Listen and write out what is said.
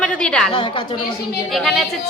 Tomato দিয়ে ডাল। হ্যাঁ, কাঁচা টমেটো দিয়ে ডাল। এখানে আছে।